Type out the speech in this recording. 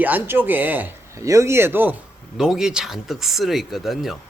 이 안쪽에 여기에도 녹이 잔뜩 쓸어 있거든요.